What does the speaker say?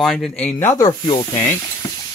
Finding another fuel tank.